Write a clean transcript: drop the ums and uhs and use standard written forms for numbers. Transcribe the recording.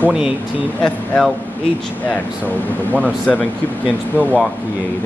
2018 FLHX, so with a 107 cubic inch Milwaukee 8.